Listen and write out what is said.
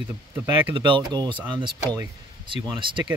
The back of the belt goes on this pulley, so you want to stick it.